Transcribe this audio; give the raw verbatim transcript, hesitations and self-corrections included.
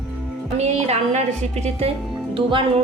আমি এই রান্নার রেসিপিটিতে দুবার নুন।